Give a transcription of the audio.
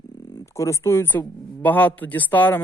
Користуються багато дістарами.